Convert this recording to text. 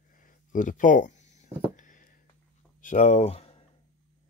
for the pot. So.